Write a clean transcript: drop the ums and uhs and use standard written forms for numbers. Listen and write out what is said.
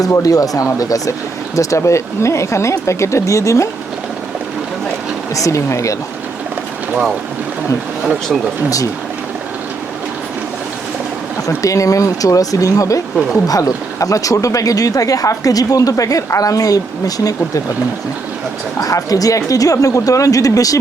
বডিও আছে আমাদের কাছে। জাস্ট আপনি এখানে প্যাকেটটা দিয়ে দিবেন, সিলিং হয়ে গেল। ওয়াও, অনেক সুন্দর। জি, আপনার 10 mm চওড়া সিলিং হবে, খুব ভালো। আপনার ছোট প্যাকেট যদি থাকে, হাফ কেজি পর্যন্ত প্যাকেট আরামে এই মেশিনে করতে পারবেন আপনি। হাফ কেজি, 1 কেজিও আপনি করতে পারবেন যদি বেশি।